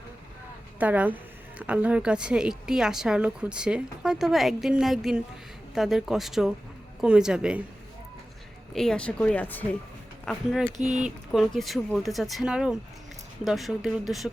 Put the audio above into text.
তারা আল্লাহর কাছে একটি আশার আলো খুঁজছে, হয়তোবা একদিন না একদিন তাদের কষ্ট কমে যাবে, এই আশা করি আছে। আপনারা কি কোনো কিছু বলতে চাচ্ছেন আরও দর্শকদের উদ্দেশ্য?